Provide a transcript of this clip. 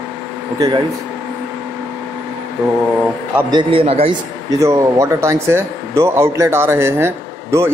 Okay guys, तो आप देख लिए ना गाइस, ये जो वाटर टैंक से दो आउटलेट आ रहे हैं, दो।